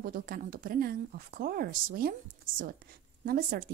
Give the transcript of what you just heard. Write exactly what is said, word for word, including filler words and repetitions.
Butuhkan untuk berenang? Of course, swimsuit. Number thirty.